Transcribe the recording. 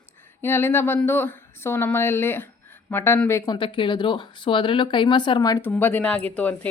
ಇನ್ನು ಅಲ್ಲಿಂದ ಬಂದು ಸೊ ನಮ್ಮನೆಯಲ್ಲಿ ಮಟನ್ ಬೇಕು ಅಂತ ಕೇಳಿದ್ರು. ಸೊ ಅದರಲ್ಲೂ ಕೈಮಾ ಸಾರು ಮಾಡಿ ತುಂಬ ದಿನ ಆಗಿತ್ತು ಅಂತ.